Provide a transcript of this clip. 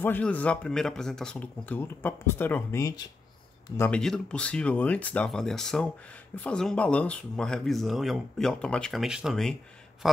Vou agilizar a primeira apresentação do conteúdo para posteriormente, na medida do possível, antes da avaliação, eu fazer um balanço, uma revisão e automaticamente também